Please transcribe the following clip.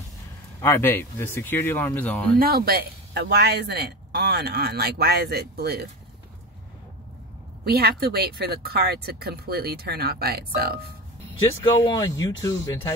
All right, babe, the security alarm is on. No, but why isn't it on? Like, why is it blue? We have to wait for the car to completely turn off by itself. Just go on YouTube and type.